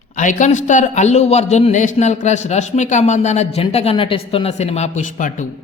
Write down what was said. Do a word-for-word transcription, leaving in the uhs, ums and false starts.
Icon star Allu Arjun, national crush Rashmika Mandanna జంటగా నటిస్తున్న cinema Pushpa two.